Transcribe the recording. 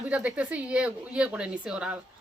দেখতেছি ইয়ে ইয়ে করে নিছে ওরা।